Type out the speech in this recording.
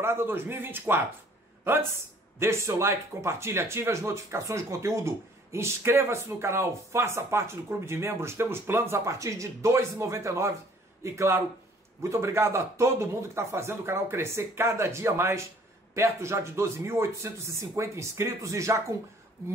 2024. Antes, deixe seu like, compartilhe, ative as notificações de conteúdo, inscreva-se no canal, faça parte do clube de membros, temos planos a partir de R$ 2,99. E claro, muito obrigado a todo mundo que está fazendo o canal crescer cada dia mais, perto já de 12.850 inscritos e já com